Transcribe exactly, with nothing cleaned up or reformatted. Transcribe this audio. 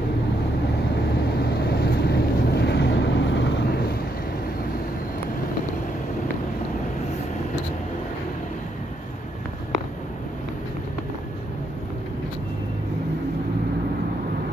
(no speech)